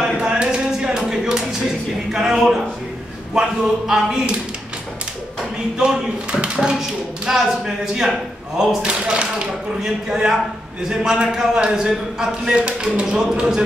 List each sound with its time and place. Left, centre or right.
0.2 s a sound: centre
2.0 s a man's voice: centre
5.8 s a man's voice: centre